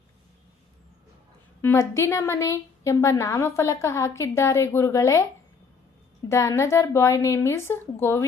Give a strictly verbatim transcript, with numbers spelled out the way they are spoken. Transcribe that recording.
ಮದ್ದಿನ ಮನೆ ಎಂಬ ನಾಮಫಲಕ ಹಾಕಿದ್ದಾರೆ ಗುರುಗಳೇ. The another boy name is Govind.